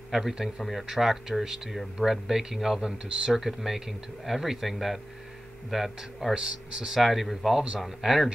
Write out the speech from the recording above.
Everything from your tractors to your bread baking oven to circuit making to everything that our society revolves on.